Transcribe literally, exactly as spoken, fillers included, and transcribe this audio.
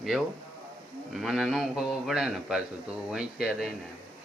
એવું મને ન ખબર પડે ને પાછું, તું હોશિયાર રહીને.